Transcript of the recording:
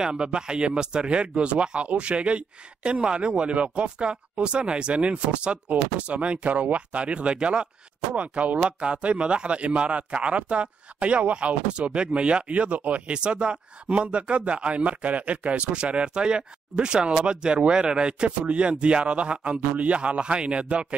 Ambabaxaya Master Hergos waxa uu sheegay in maalin waliba qofka uusan haysanin fursad uu ku samayn karo wax taariikhda gala. Kulanka uu la qaatay madaxda Imaaraadka Carabta ayaa waxa uu ku soo beegmayaa iyada oo xiisadda mandaqadda ay mar kale cirka isku shareertay. Bishan laba jeer weerar ay ka fuliyeen diyaaradaha aan duuliyaha lahayn ee dalka.